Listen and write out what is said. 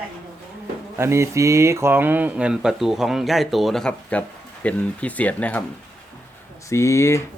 อันนี้สีของเงินประตูของย่ายโตนะครับ จะเป็นพิเศษนะครับ สี